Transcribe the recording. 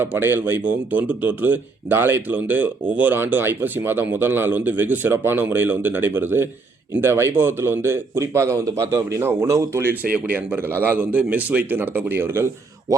படையல் வைபவம் தொன்று தொற்று இந்த ஆலயத்தில் வந்து ஒவ்வொரு ஆண்டும் ஐப்பசி மாதம் முதல் நாள் வந்து வெகு சிறப்பான முறையில் வந்து நடைபெறுது. இந்த வைபவத்தில் வந்து குறிப்பாக வந்து பார்த்தோம் அப்படின்னா உணவு தொழில் செய்யக்கூடிய அன்பர்கள், அதாவது வந்து மெஸ் வைத்து நடத்தக்கூடியவர்கள்.